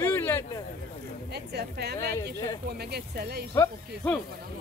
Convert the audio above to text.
Egyszer felmegy, és akkor meg egyszer le, és akkor kész.